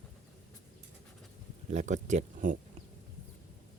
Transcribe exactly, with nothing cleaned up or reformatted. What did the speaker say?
แล้วก็เจ็ดหก